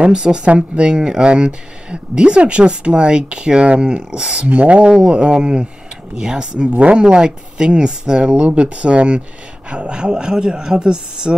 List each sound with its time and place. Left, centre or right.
0.0 s speech: centre
6.7 s speech: right